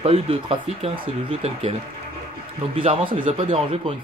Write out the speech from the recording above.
Pas eu de trafic, hein, c'est le jeu tel quel. Donc bizarrement, ça les a pas dérangés pour une